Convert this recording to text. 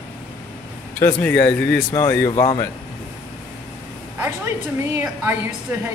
Trust me, guys, if you smell it, you'll vomit. Actually, to me, I used to hate.